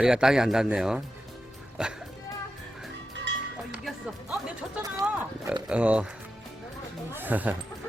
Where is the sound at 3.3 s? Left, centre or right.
Right.